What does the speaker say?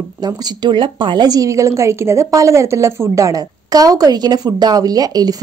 നമുക്ക് ചുറ്റുമുള്ള പല ജീവികളും കഴിക്കുന്നത് പലതരത്തിലുള്ള ഫുഡാണ്. കൗ കഴിക്കുന്ന ഫുഡാവില്ല എലിഫന്റ്.